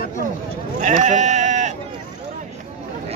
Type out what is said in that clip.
Ming so'm.